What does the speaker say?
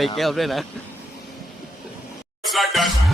แก้วด้วยนะ Like that.